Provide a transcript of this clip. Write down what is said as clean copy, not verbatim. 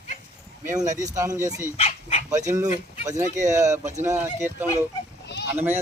మేము నదీ స్నానం చేసి భజనలు, భజన కీర్తనలు, అన్నమయ్య.